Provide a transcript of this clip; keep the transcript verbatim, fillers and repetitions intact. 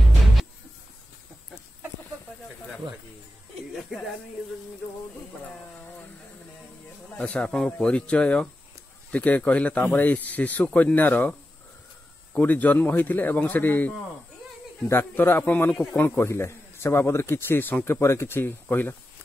ଆଚ୍ଛା, ଆପଣଙ୍କ ପରିଚୟ ଟିକେ କହିଲେ, ତାପରେ ଏଇ ଶିଶୁ କନ୍ୟାର କୋଉଠି ଜନ୍ମ ହୋଇଥିଲେ ଏବଂ ସେଠି ଡାକ୍ତର ଆପଣମାନଙ୍କୁ କ'ଣ କହିଲେ, ସେ ବାବଦରେ କିଛି ସଂକ୍ଷେପରେ କିଛି କହିଲେ।